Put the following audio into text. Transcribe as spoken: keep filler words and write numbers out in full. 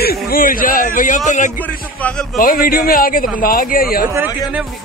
भूल जा भाई, अब तो लग पागल। बाबा, वीडियो में आ गया तो बंदा आ गया यार। कितने।